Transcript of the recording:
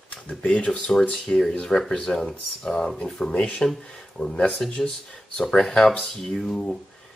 The Page of Swords here represents information or messages. So perhaps you